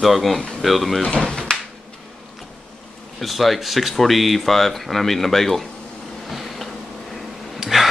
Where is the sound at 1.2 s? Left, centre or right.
Left.